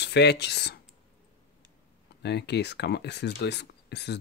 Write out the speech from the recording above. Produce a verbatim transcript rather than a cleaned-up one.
F E Ts, né? Que esse, esses dois, esses